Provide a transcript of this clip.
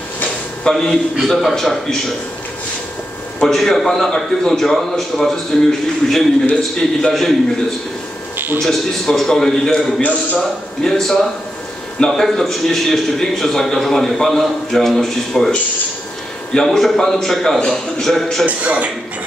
Pani Józefa Krzak pisze: podziwiam Pana aktywną działalność w Towarzystwie Miłośników Ziemi Mieleckiej i dla Ziemi Mieleckiej. Uczestnictwo w Szkole Liderów Miasta Mielca na pewno przyniesie jeszcze większe zaangażowanie Pana w działalności społecznej. Ja muszę Panu przekazać, że w Przecławiu